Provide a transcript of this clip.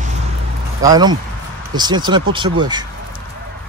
Já jenom, jestli něco nepotřebuješ.